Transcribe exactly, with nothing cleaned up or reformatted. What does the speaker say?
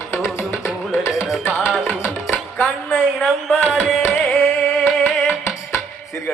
போதும் ஊழலென மாறும், கண்ணை நம்பாதே.